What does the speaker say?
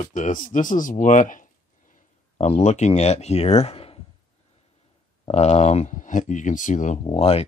This is what I'm looking at here. You can see the white.